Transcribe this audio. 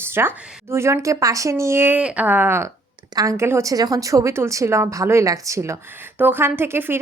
দুজনকে পাশে নিয়ে আঙ্কেল হচ্ছে যখন ছবি তুলছিল, আমার ভালোই লাগছিল। তো ওখান থেকে ফিরে।